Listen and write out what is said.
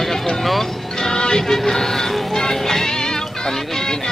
อยกระทงเนาะ ตอนนี้เราอยู่ที่ไหน